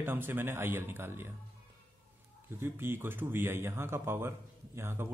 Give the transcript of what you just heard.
Term से मैंने IL निकाल लिया, क्योंकि P equals to VI, यहाँ का पावर, यहाँ का।